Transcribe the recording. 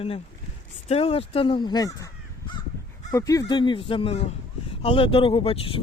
Стеллертоном, гляньте, по пів домів замело. Але дорогу, бачиш,